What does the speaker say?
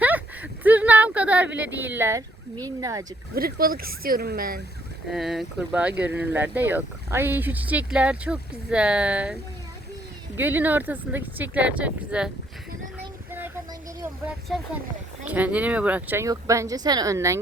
Tırnağım kadar bile değiller. Minnacık. Vırık balık istiyorum ben. Kurbağa görünürlerde yok. Ay şu çiçekler çok güzel. Gölün ortasındaki çiçekler çok güzel. Sen önden git, ben arkandan geliyorum. Bırakacağım kendimi. Sen Kendini mi bırakacaksın? Yok, bence sen önden.